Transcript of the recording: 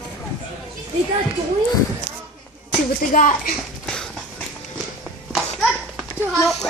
They got doing? See what they got. Too hot.